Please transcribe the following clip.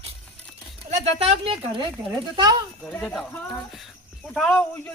એટલે જતા આવો કે લે ઘરે ઘરે જતા આવો. ઘરે જતા આવો. ઉઠાડો ઉઈ.